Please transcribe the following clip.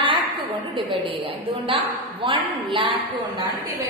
ലാക്ക് കൊണ്ട് ഡിവൈഡ് ചെയ്യുക. എന്തുകൊണ്ടാ? 1 ലാക്ക് കൊണ്ടാണ് ഡിവൈഡ്.